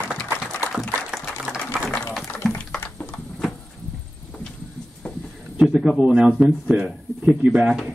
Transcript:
Just a couple announcements to kick you back.